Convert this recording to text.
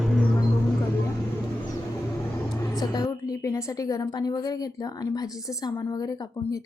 विमान बघून करूया. सकाळी उठली, पिण्यासाठी गरम पाणी वगैरे घेतलं आणि भाजीचं सामान वगैरे कापून घेतलं.